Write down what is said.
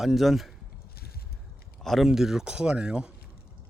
완전 아름드리로 커가네요.